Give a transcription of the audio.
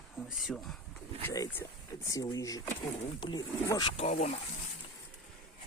Ось, виходить, ці лижі. Ого, блін, важка вона.